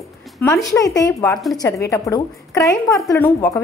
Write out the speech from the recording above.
మనుషులైతే వార్తలు చదివేటప్పుడు క్రైమ్ వార్తలను ఒక